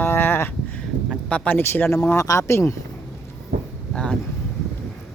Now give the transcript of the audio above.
Nagpapanik sila ng mga kaping. Ayan.